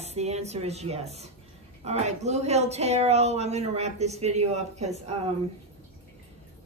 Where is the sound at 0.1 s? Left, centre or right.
Right.